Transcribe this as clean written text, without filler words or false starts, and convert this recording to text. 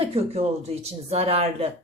Kökü olduğu için zararlı.